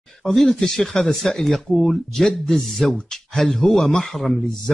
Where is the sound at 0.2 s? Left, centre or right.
Centre.